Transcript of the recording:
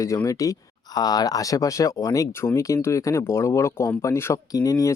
জমিটি। আর আশেপাশে অনেক জমি কিন্তু এখানে বড় বড় কোম্পানি সব কিনে নিয়ে।